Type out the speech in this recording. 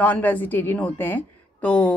Non vegetarian होते हैं तो।